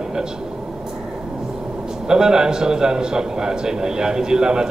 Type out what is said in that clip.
छौँ। तपाईँहरू हामीसँग जानु सक्नु भएको छैन। अहिले हामी जिल्लामा।